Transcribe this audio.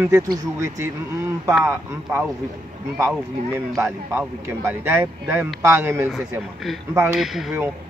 M te toujou rete, m pa ouvri men m ba li, m pa ouvri kè m ba li. Dayè m pa renmen l sensèman. M pa repwouve yon.